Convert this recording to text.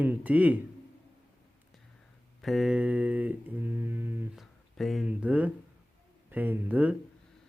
P in P D.